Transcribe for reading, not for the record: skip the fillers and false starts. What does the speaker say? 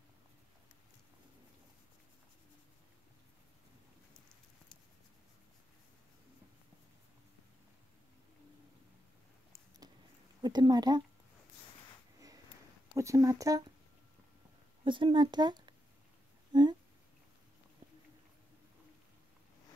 What's the matter? What's the matter? What's the matter? Huh?